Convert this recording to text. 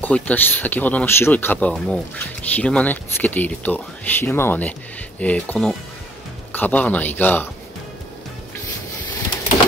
こういった先ほどの白いカバーも昼間ね、つけていると、昼間はね、このカバー内が、